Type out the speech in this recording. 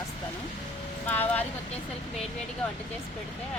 చేస్తాను. మా వారికి వచ్చేసరికి వేడివేడిగా వంట చేసి పెడితే.